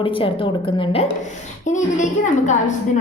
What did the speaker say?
ചേർത്ത് കൊടുക്കുന്നുണ്ട്. ഇനി ഇതിലേക്ക് നമുക്ക് ആവശ്യത്തിന്